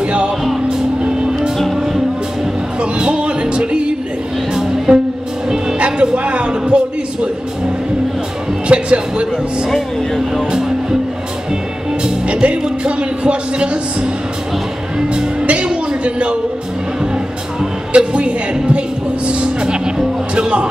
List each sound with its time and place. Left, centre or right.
0.0 s music: right
0.7 s vehicle: right
2.8 s music: right
5.8 s music: right
8.6 s music: right
9.7 s speech: centre
10.5 s music: centre
12.0 s music: right
12.6 s a sound: right
15.4 s a sound: right
17.9 s music: right